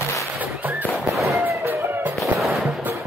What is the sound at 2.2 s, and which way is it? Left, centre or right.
Music, centre.